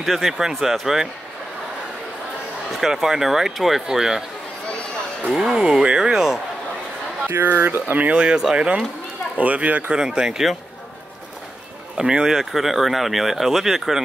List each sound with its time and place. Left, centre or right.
0.0 s speech: centre
2.7 s speech: centre
3.8 s speech: centre
5.3 s speech: centre
7.2 s speech: right
7.8 s speech: right
8.1 s speech: right
9.4 s speech: right
9.9 s speech: centre
12.0 s speech: centre
12.4 s speech: centre